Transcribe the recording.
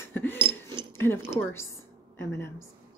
And of course, M&Ms.